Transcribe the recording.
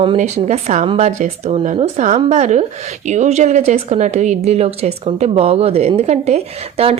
కాంబినేషన్గా సాంబార్ చేస్తూ ఉన్నాను. సాంబారు యూజువల్గా చేసుకున్నట్టు ఇడ్లీలోకి చేసుకుంటే బాగోదు, ఎందుకంటే దాంట్లో